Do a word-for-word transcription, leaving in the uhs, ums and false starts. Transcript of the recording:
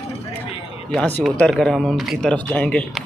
यहाँ से उतर कर हम उनकी तरफ जाएंगे।